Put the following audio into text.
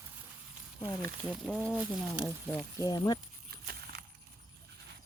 พอได้เก็บแล้วพี่น้องเอ้ยดอกแก่หมด